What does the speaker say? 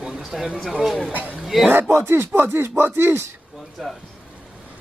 50 টাকা নিচে হবে। হ্যাঁ, 25 25 25। 50।